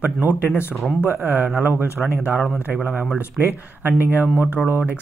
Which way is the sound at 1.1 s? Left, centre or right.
Right.